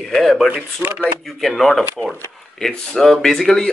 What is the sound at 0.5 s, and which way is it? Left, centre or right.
Speech, right.